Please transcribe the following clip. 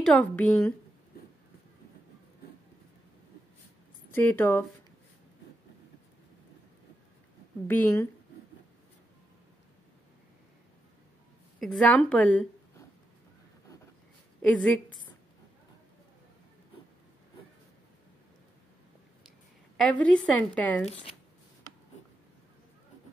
Of being, state of being. Example, is it. Every sentence.